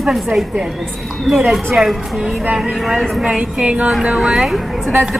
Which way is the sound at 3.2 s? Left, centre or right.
Right.